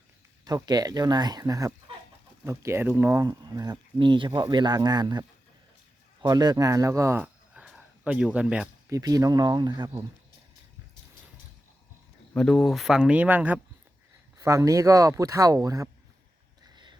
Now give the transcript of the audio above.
เท่าแก่เจ้านายนะครับ เท่าแก่ลูกน้องนะครับ มีเฉพาะเวลางานครับ พอเลิกงานแล้วก็อยู่กันแบบพี่ๆน้องๆนะครับ ผม มาดูฝั่งนี้มั่งครับ ฝั่งนี้ก็ผู้เฒ่านะครับ